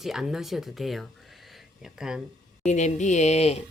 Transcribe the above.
안 넣으셔도 돼요. 약간 이 냄비에.